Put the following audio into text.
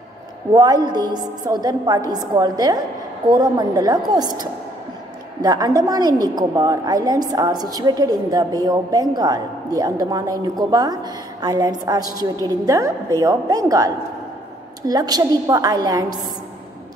While the southern part is called the Coromandel Coast. The Andaman and Nicobar Islands are situated in the Bay of Bengal. The Andaman and Nicobar Islands are situated in the Bay of Bengal. Lakshadweep Islands.